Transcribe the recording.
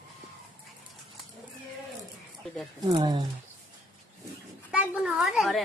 হ্যাঁ।